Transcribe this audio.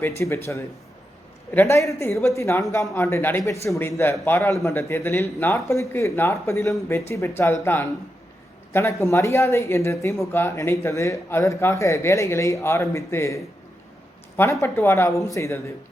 வெற்றி பெற்றது. 2024ஆம் ஆண்டு நடைபெற்று முடிந்த பாராளுமன்ற தேர்தலில் 40க்கு 40இலும் வெற்றி பெற்றால்தான் தனக்கு மரியாதை என்று திமுக நினைத்தது. அதற்காக வேலைகளை ஆரம்பித்து பணப்பட்டுவாடாவும் செய்தது.